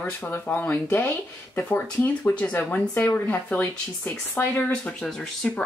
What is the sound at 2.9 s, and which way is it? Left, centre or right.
Speech, left.